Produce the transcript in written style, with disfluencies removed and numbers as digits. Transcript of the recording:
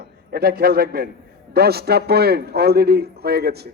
এটা খেয়াল রাখবেন। 10টা পয়েন্ট অলরেডি হয়ে গেছে।